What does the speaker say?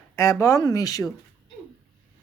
এবং মিশু।